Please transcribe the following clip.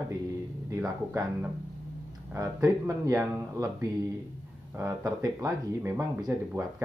Dilakukan treatment yang lebih tertib lagi, memang bisa dibuatkan.